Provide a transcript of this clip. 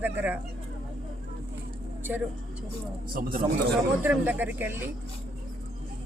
దగ్గర సముద్రం దగ్గరికి వెళ్ళి.